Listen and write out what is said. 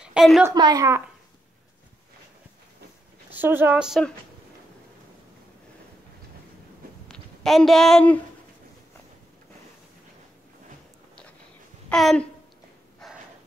And look my hat. So awesome. And then,